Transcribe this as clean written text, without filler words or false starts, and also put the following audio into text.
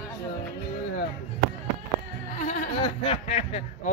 What happened?